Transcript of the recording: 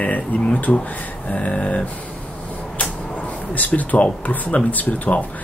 E muito espiritual, profundamente espiritual.